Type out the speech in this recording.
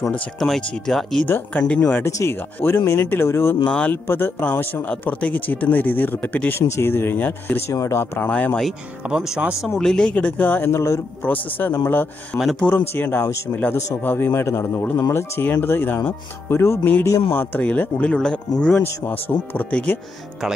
കൊണ്ട് ശക്തമായി ചീറ്റുക. ഇത് കണ്ടിന്യൂ ആയിട്ട് ചെയ്യുക. ഒരു മിനിറ്റിൽ ഒരു 40 പ്രാവശ്യം അത് പുറത്തേക്ക് ചീറ്റുന്ന രീതിയിൽ റിപ്പീറ്റേഷൻ ചെയ്ത് കഴിഞ്ഞാൽ തീർച്ചയായിട്ടും ആ പ്രാണായാമമായി. അപ്പം ശ്വാസം ഉള്ളിലേക്ക് എടുക്കുക എന്നുള്ളൊരു പ്രോസസ്സ് നമ്മൾ മനഃപൂർവ്വം ചെയ്യേണ്ട ആവശ്യമില്ല, അത് സ്വാഭാവികമായിട്ട് നടന്നുകൊള്ളും. നമ്മൾ ചെയ്യേണ്ടത് ഇതാണ്: ഒരു മീഡിയം മാത്രയിൽ ഉള്ളിലുള്ള മുഴുവൻ ശ്വാസവും പുറത്തേക്ക് കളയുക.